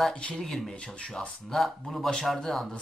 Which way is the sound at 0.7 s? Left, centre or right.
Left.